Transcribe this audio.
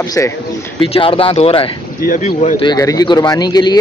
आपसे भी 4 दांत हो रहा है जी, अभी हुआ है। तो ये घर की कुर्बानी के लिए।